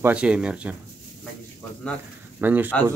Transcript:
După aceea mergem. Mai niște cozonac. Mai niște.